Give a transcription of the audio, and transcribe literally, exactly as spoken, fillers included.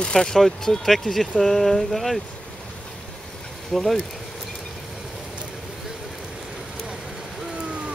Straks groot trekt hij zich eruit. Wel leuk.